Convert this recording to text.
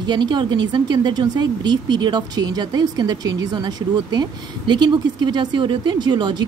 यानी कि ऑर्गेनिज्म के अंदर जो है एक brief period of change आता है, उसके अंदर चेंजेस होना शुरू होते हैं, लेकिन वो किसकी वजह से हो रहे होते हैं? जियोलॉजिकल।